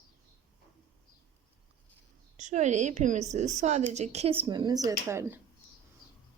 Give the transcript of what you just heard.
Şöyle ipimizi sadece kesmemiz yeterli.